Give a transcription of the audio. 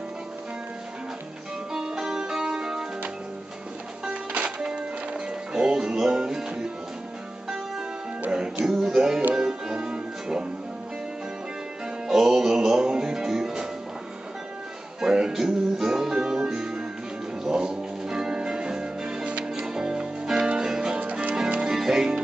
All the lonely people, where do they all come from? All the lonely people, where do they all belong? Ik heet.